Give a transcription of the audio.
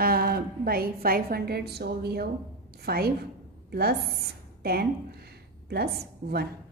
By 500, so we have 5 plus 10 plus 1.